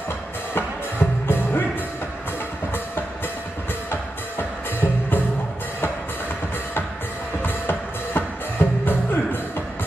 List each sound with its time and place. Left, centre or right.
0.6 s music: left
3.9 s music: left
7.4 s music: left